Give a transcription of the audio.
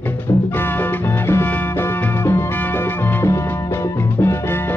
(no speech)